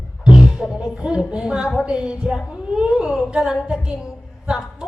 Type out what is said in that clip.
เกิดอะไรขึ้น มาพอดีเชียวกำลังจะกินสับ